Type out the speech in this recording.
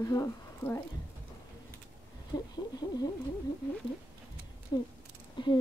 Right.